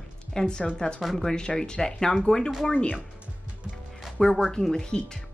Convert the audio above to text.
And so that's what I'm going to show you today. Now I'm going to warn you, we're working with heat.